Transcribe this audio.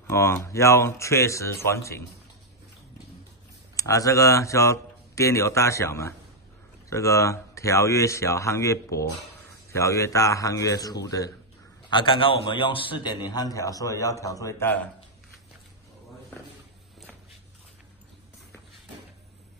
哦，要确实锁紧。啊，这个叫电流大小嘛，这个调越小焊越薄，调越大焊越粗的。啊，刚刚我们用4.0焊条，所以要调最大。